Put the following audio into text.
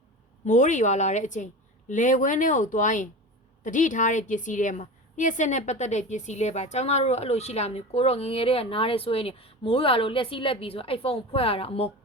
မိုးတွေရွာလာတဲ့အချိန်လယ်ကွင်းထဲကိုသွားရင်သတိထားတဲ့ပစ္စည်းထဲမှာလျှပ်စစ်နဲ့ပတ်သက်တဲ့ပစ္စည်းလေးပါ။ကျောင်းသားတို့တော့အဲ့လိုရှိလာမျိုးကိုတော့ငယ်ငယ်တည်းကနားရဲဆွဲနေမိုးရွာလို့လျှပ်စီးလက်ပြီဆိုအဲ့ဖုန်းဖွက်ရတာအမော။